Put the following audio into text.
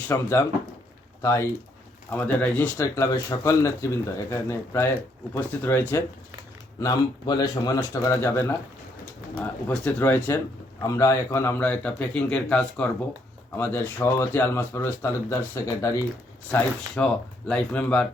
রমজান, তাই আমাদের rising star ক্লাবের সকল নেতৃবৃন্দ এখানে প্রায় উপস্থিত রয়েছে। নাম বলে সময় নষ্ট করা যাবে না, উপস্থিত রয়েছেন। আমরা এখন এটা প্যাকিংয়ের কাজ করব। আমাদের সভাপতি আলমাস পারভেজ তালুকদার, সেক্রেটারি সাইফ সহ লাইফ মেম্বার।